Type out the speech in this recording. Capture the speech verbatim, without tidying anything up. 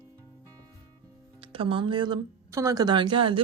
Tamamlayalım. Sona kadar geldim.